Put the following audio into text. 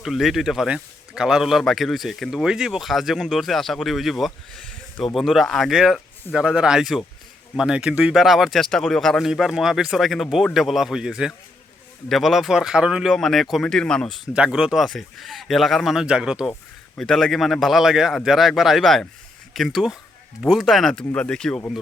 একটু লেট হইতে পারে, কালার ওলার বাকি রয়েছে, কিন্তু ওই যাব খাস যখন ধরছে আশা করি ওই যাব। তো বন্ধুরা, আগে যারা যারা আইছো মানে কিন্তু এবার আবার চেষ্টা করিও, কারণ এবার মহাবীরছড়া কিন্তু বহুত ডেভেলপ হয়ে গেছে। ডেভেলপ হওয়ার কারণ হইলেও মানে কমিটির মানুষ জাগ্রত আছে, এলাকার মানুষ জাগ্রত, ওইটা লাগে মানে ভালো লাগে। আর যারা একবার আইবাই কিন্তু ভুলতাই না তোমরা, দেখিও বন্ধু।